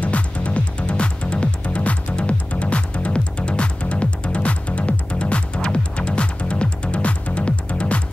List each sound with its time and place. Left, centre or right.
0.0 s music: left